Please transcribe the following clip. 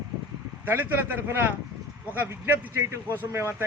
దళితుల తరఫున ఒక విజ్ఞప్తి చేయటం కోసం మేమంతా.